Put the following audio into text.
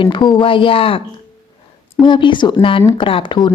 เป็นผู้ว่ายาก เมื่อภิกษุนั้นกราบทูล